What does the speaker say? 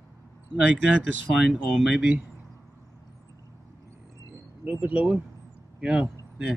Like that is fine, or maybe a little bit lower. Yeah, there.